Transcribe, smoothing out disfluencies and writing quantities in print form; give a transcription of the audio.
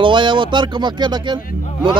Lo vaya a botar como aquel. No.